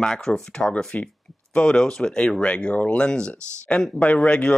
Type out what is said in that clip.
Macro photography photos with a regular lenses. And by regular